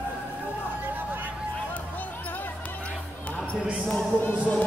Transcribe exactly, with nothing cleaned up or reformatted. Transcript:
Atenção todos os.